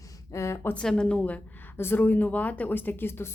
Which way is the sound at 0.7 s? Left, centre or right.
Centre.